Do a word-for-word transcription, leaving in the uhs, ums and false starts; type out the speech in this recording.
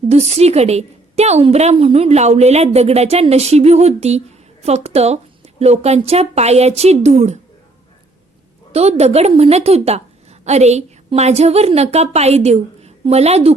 दुसरीकडे त्या उंबरा म्हणून लावलेल्या दगडाच्या नशिबी होती फक्त लोकांच्या पायाची धूळ. तो दगड म्हणत होता, अरे, माझ्यावर नका पाय देऊ, मला.